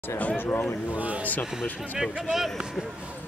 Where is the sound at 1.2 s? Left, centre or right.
Left.